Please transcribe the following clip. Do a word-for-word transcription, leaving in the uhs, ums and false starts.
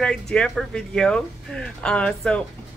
Idea for video. Uh, so.